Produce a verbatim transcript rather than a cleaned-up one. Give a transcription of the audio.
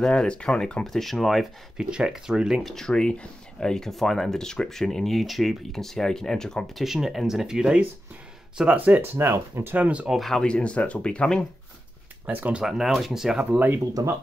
There, there's currently a competition live. If you check through Linktree, uh, you can find that in the description in YouTube. You can see how you can enter a competition. It ends in a few days. So that's it. Now, in terms of how these inserts will be coming, let's go on to that now. As you can see, I have labelled them up.